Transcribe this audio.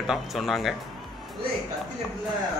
சொன்னாங்க.